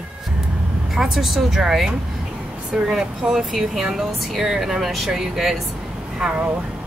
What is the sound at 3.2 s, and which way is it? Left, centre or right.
Speech, centre.